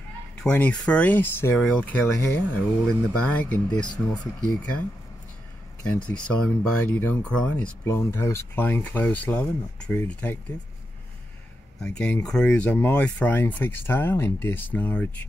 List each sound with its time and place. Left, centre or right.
0.4 s speech: centre
3.8 s speech: centre
4.4 s speech: centre
6.0 s speech: centre
11.8 s speech: centre